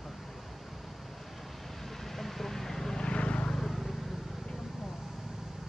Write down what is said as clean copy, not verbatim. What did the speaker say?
ដើមទ្រូងលូលូលូលូលូលំហ។